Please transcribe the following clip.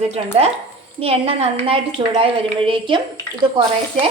ഇനി എണ്ണ നന്നായിട്ട് ചൂടായി വരുമ്പോഴേക്കും ഇത് കുറേശ്ശെ.